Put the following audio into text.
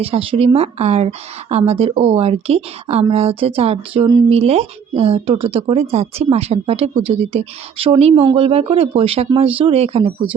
শাশুড়ি মা আর আমাদের ও আর কি। আমরা হচ্ছে চারজন মিলে টোটোতে করে যাচ্ছি মাসানপাটে পুজো দিতে। শনি মঙ্গলবার করে বৈশাখ মাস জুড়ে এখানে পুজো।